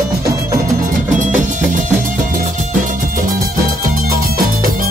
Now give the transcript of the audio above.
(no speech)